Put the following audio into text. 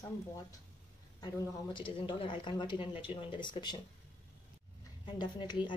Somewhat. I don't know how much it is in dollar. I'll convert it and let you know in the description. And definitely I